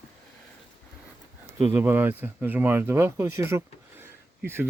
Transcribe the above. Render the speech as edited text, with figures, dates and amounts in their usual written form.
Тут забирається, нажимаєш доверху рычажок і сюди.